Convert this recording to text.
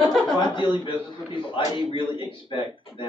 If I'm dealing business with people, I really expect them.